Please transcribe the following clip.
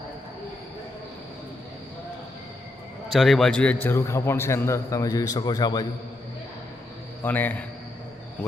ચારે બાજુએ ઝરૂખા પણ છે અંદર, તમે જોઈ શકો છો આ બાજુ. અને.